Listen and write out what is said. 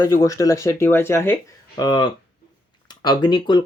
गोष्ट लक्षात ठेवायची आहे, अग्निकुल.